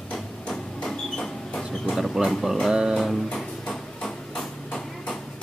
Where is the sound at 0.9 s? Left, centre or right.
Centre.